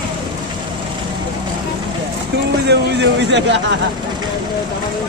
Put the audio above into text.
বুঝে বুঝে বুঝে।